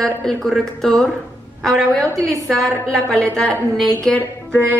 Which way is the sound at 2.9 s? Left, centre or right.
Centre.